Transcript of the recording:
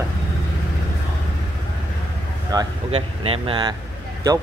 Rồi ok anh em chốt.